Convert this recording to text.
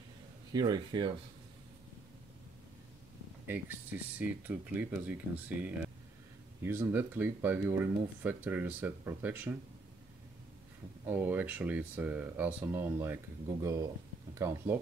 Here I have XTC2 clip, as you can see. Using that clip, I will remove factory reset protection. Oh, actually it's also known like Google account lock.